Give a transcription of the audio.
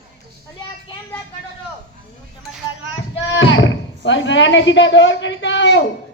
અલ્યા, કેમ દાંત કાઢો છો? હું ચમનલાલ માસ્ટર, ભલભલાને સીધા દોર કરી દઉં.